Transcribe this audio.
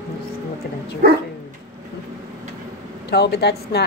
Just looking at your food. Toby, that's not